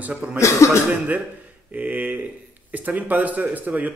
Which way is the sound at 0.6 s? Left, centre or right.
Left.